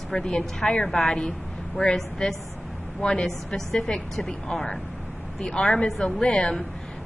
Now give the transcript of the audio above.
For the entire body, whereas this one is specific to the arm. The arm is a limb.